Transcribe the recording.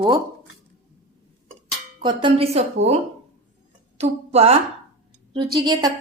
ಕೊತ್ತಂಬರಿ ಸೊಪ್ಪು, ತುಪ್ಪ, ರುಚಿಗೆ ತಕ್ಕ.